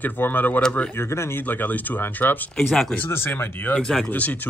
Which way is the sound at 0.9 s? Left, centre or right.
Left.